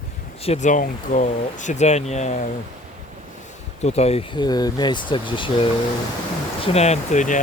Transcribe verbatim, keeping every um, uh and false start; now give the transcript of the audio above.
Siedzonko, siedzenie, tutaj y, miejsce, gdzie się przynęty, nie?